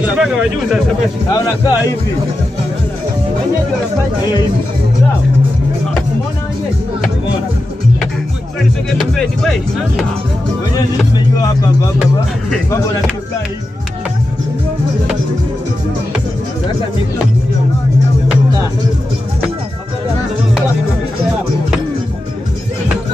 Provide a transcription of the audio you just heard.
Mpaka wajuu sasa basi. Unakaa hivi. Wenyeji wanafanya hivi. Sawa. Umeona wenyeji? Umeona. Nisogee pembeni wewe. Wenyeji tumejua hapa hapa hapa. Kwamba unabidi ukae hivi. Sasa miguu.